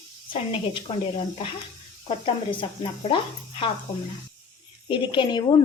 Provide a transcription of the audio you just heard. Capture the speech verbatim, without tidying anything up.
ಸಣ್ಣಗೆ ಹೆಚ್ಕೊಂಡಿರುವಂತಹ ಕೊತ್ತಂಬರಿ ಸೊಪ್ಪನ್ನ ಕೂಡ ಹಾಕೋಣ. ಇದಕ್ಕೆ ನೀವು.